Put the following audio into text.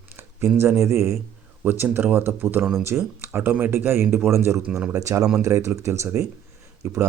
పింజ అనేది వచ్చిన తర్వాత పూతల నుంచి ఆటోమేటిక్గా ఎండిపోవడం జరుగుతుంది అనమాట. చాలామంది రైతులకు తెలుసు అది. ఇప్పుడు.